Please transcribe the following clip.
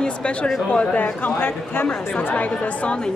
Especially for the compact cameras, such like the Sony.